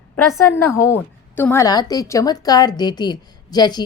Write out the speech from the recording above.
प्रसन्न होऊन तुम्हाला ते चमत्कार देतील ज्याची.